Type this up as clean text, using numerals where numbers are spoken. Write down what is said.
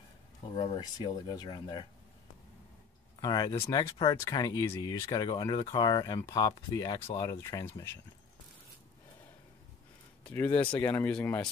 Little rubber seal that goes around there. All right, this next part's kind of easy. You just got to go under the car and pop the axle out of the transmission. To do this, again, I'm using my